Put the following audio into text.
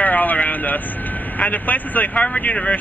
All around us. And at places like Harvard University.